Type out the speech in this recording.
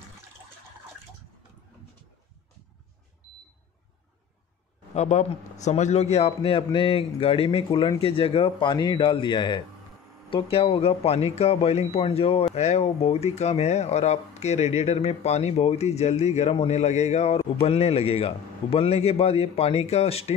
अब आप समझ लो कि आपने अपने गाड़ी में कूलेंट के जगह पानी डाल दिया है, तो क्या होगा, पानी का बॉइलिंग पॉइंट जो है वो बहुत ही कम है और आपके रेडिएटर में पानी बहुत ही जल्दी गर्म होने लगेगा और उबलने लगेगा। उबलने के बाद ये पानी का स्टीम